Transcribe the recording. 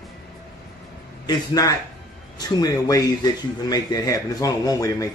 It's not too many ways that you can make that happen. There's only one way to make